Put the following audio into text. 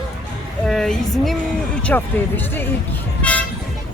İznim 3 haftaydı işte. İlk.